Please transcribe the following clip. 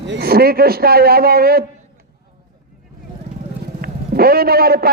Srikrishna Yadav Boyinavari.